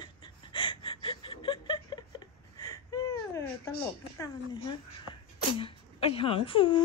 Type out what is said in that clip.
ตลกก็ตามเนี่ยฮะ ไอหางฟู